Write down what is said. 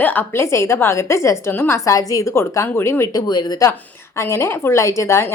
Apply ചെയ്ത ഭാഗത്ത് just ഒന്ന് മസാജ് ചെയ്ത് കൊടുക്കാൻ കൂടിയും വിട്ടുപോകരുത് കേട്ടോ. അങ്ങനെ ഫുള്ളായിട്ട് ഇതാ.